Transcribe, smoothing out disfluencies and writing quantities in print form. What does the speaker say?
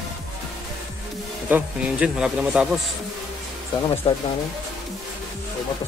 Ito, yung engine, malapit na matapos. Sana ma-start namin. O.